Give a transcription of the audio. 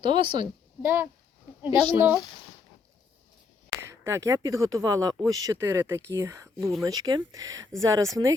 Готова, Сонь? Да. Пішли. Давно. Так, я підготувала ось 4 такі луночки. Зараз в них